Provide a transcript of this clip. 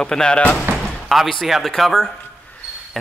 Open that up. Obviously have the cover. And